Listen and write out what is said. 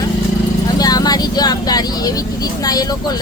અમે અમારી જવાબદારી એવી રીતના એ લોકો.